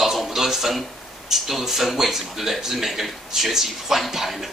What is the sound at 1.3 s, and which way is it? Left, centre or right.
A man's voice, centre.